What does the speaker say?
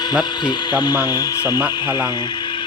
นัตถิกัมมัง สมะพลัง